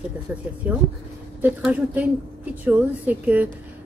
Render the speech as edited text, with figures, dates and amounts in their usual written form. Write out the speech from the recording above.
Cette association. Peut-être rajouter une petite chose, c'est que